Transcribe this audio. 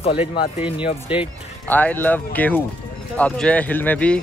College में आते ही new update, I love गेहूँ। अब जो है हिल में भी।